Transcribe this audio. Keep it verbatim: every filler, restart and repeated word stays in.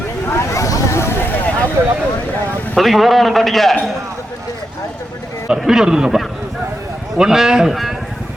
ஒதுக்கி ஓரவனும் பாட்டிக்க. வீடியோ எடுத்துருக்கப்பா. ஒண்ணு.